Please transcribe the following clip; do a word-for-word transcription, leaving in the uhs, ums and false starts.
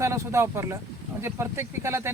सुद्धा वापरलं. म्हणजे प्रत्येक पिकाला त्यांनी.